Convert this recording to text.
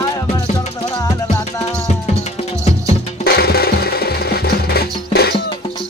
మన.